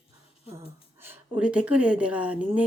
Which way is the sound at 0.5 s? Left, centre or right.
Centre.